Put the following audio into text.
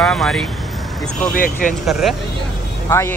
हमारी इसको भी एक्सचेंज कर रहे हैं। हाँ ये।